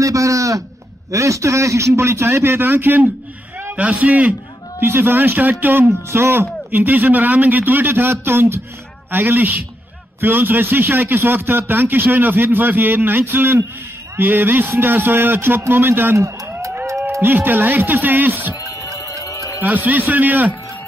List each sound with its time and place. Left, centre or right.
0.0 s a man's voice: right
3.7 s speech: right
6.0 s a man's voice: right
6.7 s speech: right
16.2 s a sound: right
17.2 s speech: right
19.6 s speech: right